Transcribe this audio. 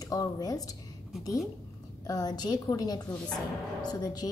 Or west, the j coordinate will be same. So the j